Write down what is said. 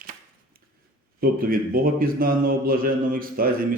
Тобто від Бога пізнаного блаженному екстазі.